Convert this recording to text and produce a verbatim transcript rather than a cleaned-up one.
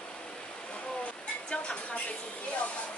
然后焦糖咖啡是也有。